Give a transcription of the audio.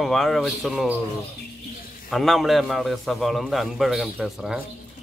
வாழ வச்சனூர் அண்ணாமலையார் நாடக சபாவிலேருந்து அன்பழகன் பேசுகிறேன்.